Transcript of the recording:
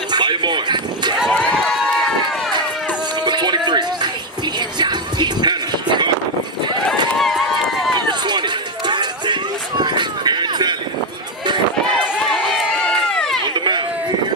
Maya Barnes. Number 23, Hannah Gardner. Number 20, Aaron Talley. On the mound.